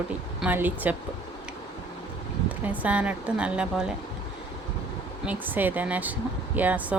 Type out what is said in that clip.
പൊടി, മല്ലിച്ചപ്പ്, ഇത്രയും സാധനം ഇട്ട് നല്ലപോലെ മിക്സ് ചെയ്തതിന് ശേഷം ഗ്യാസ്.